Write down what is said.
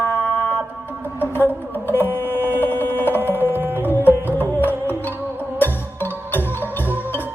บทั้งแนว